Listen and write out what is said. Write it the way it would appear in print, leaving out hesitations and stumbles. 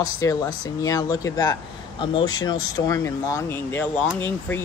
Lost their lesson. Yeah, look at that emotional storm and longing. They're longing for you.